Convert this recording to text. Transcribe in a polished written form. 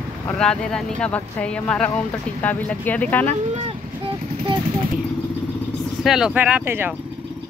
और राधे रानी का भक्त है ये हमारा ओम, तो टीका भी लग गया दिखाना। चलो फहराते जाओ।